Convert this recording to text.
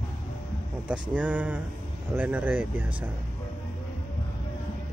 Atasnya liner biasa.